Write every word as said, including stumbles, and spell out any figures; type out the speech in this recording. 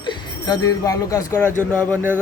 তাদের ভালো কাজ করার জন্য এবং।